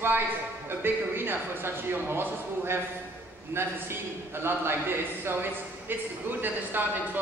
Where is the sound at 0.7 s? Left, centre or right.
Right.